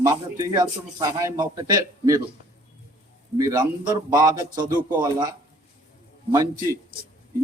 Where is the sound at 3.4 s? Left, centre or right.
Centre.